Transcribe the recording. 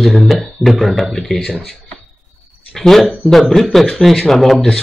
In the different applications. Here the brief explanation about this.